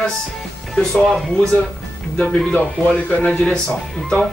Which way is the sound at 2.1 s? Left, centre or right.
Left.